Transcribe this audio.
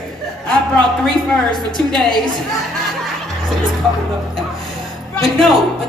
I brought 3 furs for 2 days. So it's cold up there. But no, but.